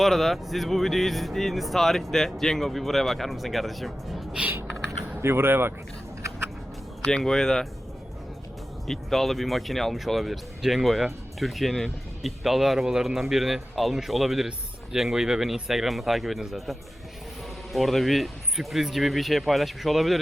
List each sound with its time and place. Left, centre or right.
0.0 s speech: centre
5.2 s speech: right
7.0 s speech: centre
8.9 s speech: centre